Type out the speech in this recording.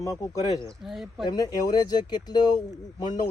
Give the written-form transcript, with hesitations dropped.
તમાકુ કરે છે એમને એવરેજ કેટલો મણનો?